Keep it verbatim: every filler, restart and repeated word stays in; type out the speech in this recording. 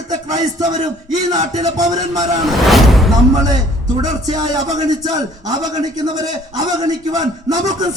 ക്രൈസ്തവരും ഈ നാട്ടിലെ പൗരന്മാരാണ്. നമ്മളെ തുടർച്ചയായി അവഗണിച്ചാൽ അവഗണിക്കുന്നവരെ അവഗണിക്കുവാൻ നമുക്ക്.